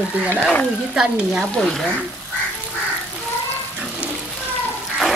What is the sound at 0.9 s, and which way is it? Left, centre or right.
Speech, centre.